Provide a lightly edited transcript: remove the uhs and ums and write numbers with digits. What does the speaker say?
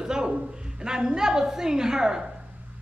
Old, and I never seen her.